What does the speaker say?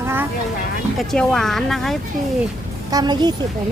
นะคะ กระเจียวหวานนะคะ FC กำละ20เลย